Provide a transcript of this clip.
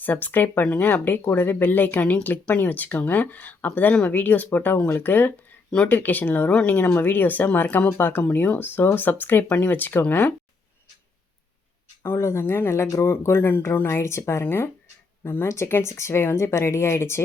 Subscribe பண்ணுங்கள். அப்படியே கூடவே பெல் ஐக்கானையும் கிளிக் பண்ணி வச்சுக்கோங்க. அப்போ தான் நம்ம வீடியோஸ் போட்டால் உங்களுக்கு நோட்டிஃபிகேஷனில் வரும். நீங்கள் நம்ம வீடியோஸை மறக்காமல் பார்க்க முடியும். ஸோ சப்ஸ்கிரைப் பண்ணி வச்சுக்கோங்க. அவ்வளோதாங்க, நல்லா கோல்டன் ப்ரௌன் ஆகிடுச்சு பாருங்கள். நம்ம சிக்கன் 65 வந்து இப்போ ரெடி ஆகிடுச்சு.